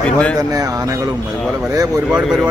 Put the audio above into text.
അതുപോലെ തന്നെ ആനകളും അതുപോലെ ഒരുപാട്.